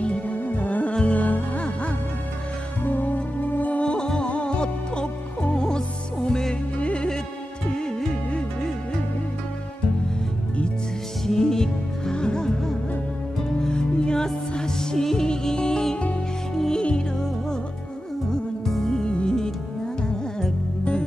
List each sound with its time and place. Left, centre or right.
0.0 s music: left
2.8 s music: left; by 8.5 s centre
11.2 s music: centre